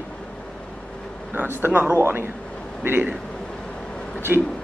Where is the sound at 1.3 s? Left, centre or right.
Right.